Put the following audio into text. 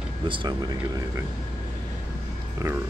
This time we didn't get anything.